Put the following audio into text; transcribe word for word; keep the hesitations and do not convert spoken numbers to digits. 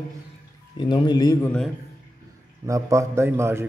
E não me ligo, né, na parte da imagem.